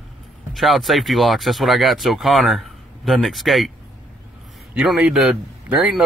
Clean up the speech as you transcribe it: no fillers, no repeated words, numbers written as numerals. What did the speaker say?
Child safety locks, that's what I got so Connor doesn't escape. You don't need to, there ain't no.